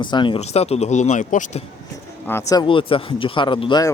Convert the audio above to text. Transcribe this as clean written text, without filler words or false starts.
Національного університету, до головної пошти. А це вулиця Джохара Дудаєва.